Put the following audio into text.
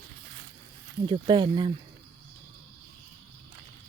มันอยู่แป้นนำ